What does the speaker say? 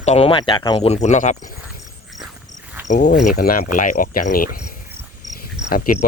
ต้องลงมาจากข้างบนพุ่นเนาะครับ โอ้ยนี่ก็น้ำก็ไหลออกจากนี่ ครับทิศ